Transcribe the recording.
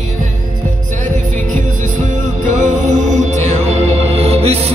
Said if it kills us, we'll go down. This.